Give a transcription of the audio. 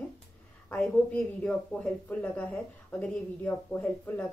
I hope ये video आपको helpful लगा है। अगर ये वीडियो आपको हेल्पफुल लगा।